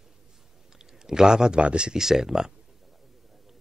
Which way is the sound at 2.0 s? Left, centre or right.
Centre.